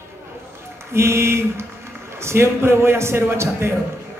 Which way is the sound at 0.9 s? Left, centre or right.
Right.